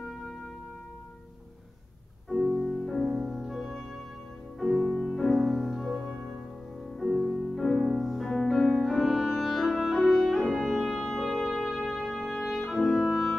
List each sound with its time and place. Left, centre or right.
2.2 s music: centre
12.7 s clarinet: centre